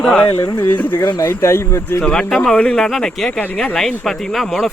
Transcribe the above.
காலையில இருந்து வீசிட்டு இருக்கிற நைட் ஆகி போச்சு. வட்டமாக விழுகலான்னா நான் கேட்காதீங்க. லைன் பார்த்தீங்கன்னா மொன.